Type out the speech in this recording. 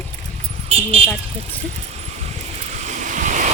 গিয়ে কাজ করছে।